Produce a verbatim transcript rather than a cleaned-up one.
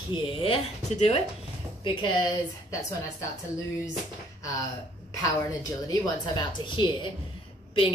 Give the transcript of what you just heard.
Here to do it, because that's when I start to lose uh, power and agility. Once I'm out to here, being